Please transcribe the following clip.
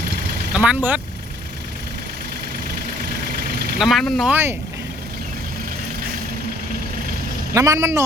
น้ำมันเบิด น้ำมันมันน้อย น้ำมันมันน้อย